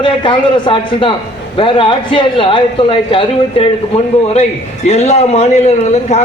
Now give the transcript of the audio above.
காங்கிரஸ் ஆட்சி தான், வேற ஆட்சியே இல்லை. 1967க்கு முன்பு வரை எல்லா மாநிலங்களும்.